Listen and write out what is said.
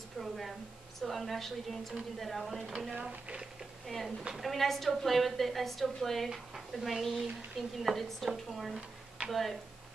Program. So I'm actually doing something that I want to do now. And I mean, I still play with it. I still play with my knee, thinking that it's still torn, but